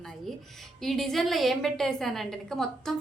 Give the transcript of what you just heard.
ఉన్నాయి. ఈ డిజైన్లో ఏం పెట్టేశానంటే కనుక మొత్తం.